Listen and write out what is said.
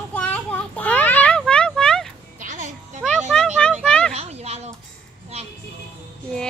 Khóa, khóa, khóa, khóa. Trả đây, cho mẹ đây, mẹ khóa luôn. Đây. Yeah.